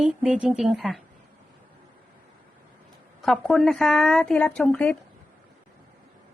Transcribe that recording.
ดีจริงๆค่ะ ขอบคุณนะคะที่รับชมคลิป